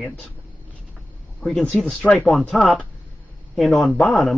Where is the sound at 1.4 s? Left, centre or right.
Centre.